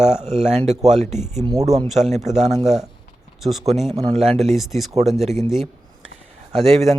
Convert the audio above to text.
Land quality, ఈ మూడు అంశాలని ప్రధానంగా చూసుకొని మనం ల్యాండ్ లీజ్ తీసుకోవడం జరిగింది. అదేవిధంగా.